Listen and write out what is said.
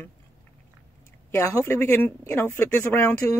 Yeah, hopefully we can, you know, flip this around to